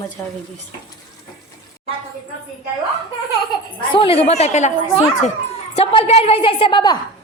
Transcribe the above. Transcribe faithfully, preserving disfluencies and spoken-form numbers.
મજા આવી ગઈ છે. શું લીધું બતાય પેલા, શું છે? ચપ્પલ પહેરવાઈ જાય છે બાબા.